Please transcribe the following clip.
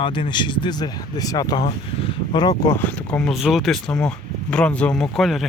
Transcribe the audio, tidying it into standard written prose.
1,6 дизель 10-го року, в такому золотистому бронзовому кольорі.